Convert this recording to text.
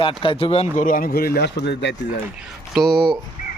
আটকাই থবেন গরু, আমি ঘুরে হাসপাতালে যাইতে যাই। তো।